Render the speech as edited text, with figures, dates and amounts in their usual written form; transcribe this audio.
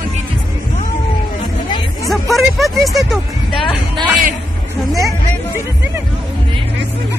За първи път ли сте тук? Да. Не. Не? Не.